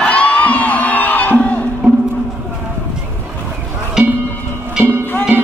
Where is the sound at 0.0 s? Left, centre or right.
Left.